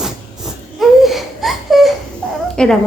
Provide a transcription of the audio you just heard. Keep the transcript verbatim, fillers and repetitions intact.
এ দেখো।